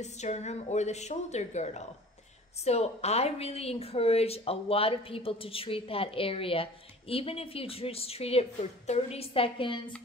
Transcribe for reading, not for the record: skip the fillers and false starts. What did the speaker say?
Sternum or the shoulder girdle. So I really encourage a lot of people to treat that area. Even if you just treat it for 30 seconds.